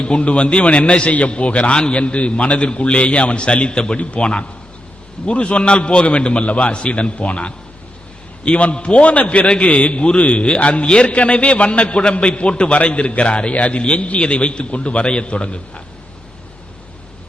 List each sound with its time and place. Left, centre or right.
0.0 s a man's voice: left